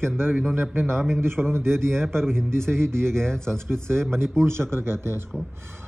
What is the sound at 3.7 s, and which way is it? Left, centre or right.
Speech, right.